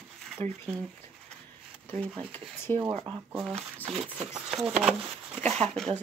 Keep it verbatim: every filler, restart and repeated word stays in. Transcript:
Three pink, three like teal or aqua. So you get six total, like a half a dozen.